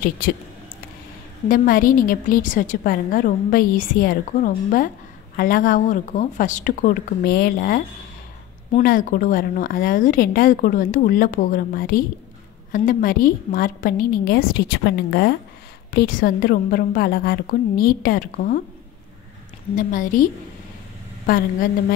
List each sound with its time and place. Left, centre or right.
1.5 s a woman's voice: left
19.7 s a woman's voice: left